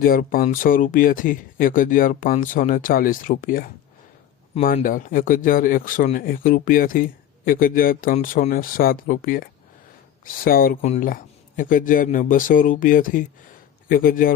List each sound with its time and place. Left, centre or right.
0.0 s speech: left